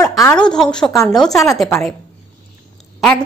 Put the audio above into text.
আরও ধ্বংসকাণ্ড চালাতে পারে।